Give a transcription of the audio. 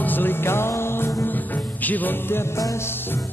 Zlikám, život je pes.